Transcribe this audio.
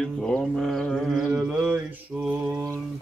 Δεηθώμεν. Κύριε ελέησον.